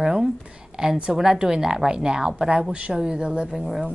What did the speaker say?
Room. And so we're not doing that right now, but I will show you the living room.